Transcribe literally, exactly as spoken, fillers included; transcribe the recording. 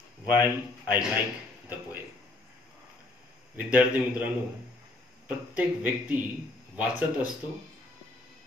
Why I like the poem. विद्यार्थी मित्रांनो, प्रत्येक व्यक्ती वाचत असतो.